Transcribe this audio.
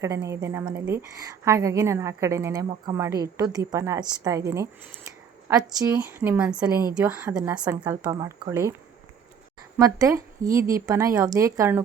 ಕಡೆಯೇ ಇದೆ ನಮ್ಮ ಮನೇಲಿ. ಹಾಗಾಗಿ ನಾನು ಆ ಕಡೆನೇ ಮುಖ ಮಾಡಿ ಇಟ್ಟು ದೀಪನ ಹಚ್ತಾ ಇದ್ದೀನಿ. ಹಚ್ಚಿ ನಿಮ್ಮ ಮನಸ್ಸಲ್ಲಿ ಏನಿದೆಯೋ ಅದನ್ನು ಸಂಕಲ್ಪ ಮಾಡ್ಕೊಳ್ಳಿ. ಮತ್ತು ಈ ದೀಪನ ಯಾವುದೇ ಕಾರಣಕ್ಕೂ.